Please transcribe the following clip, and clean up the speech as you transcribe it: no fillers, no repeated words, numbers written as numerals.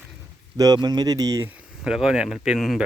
เดิมมันไม่ได้ดี แล้วก็เนี่ยมันเป็นแบบ